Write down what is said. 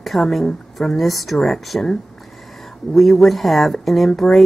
Coming from this direction, we would have an embrasure.